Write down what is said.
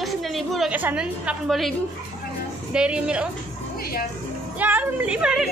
9.000 udah ke sana 80.000. Dairy Milk. Oh iya. Ya, beli kemarin.